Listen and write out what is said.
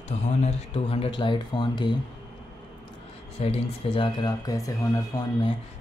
तो Honor 200 Lite phone की settings पे जाकर आप कैसे Honor phone में।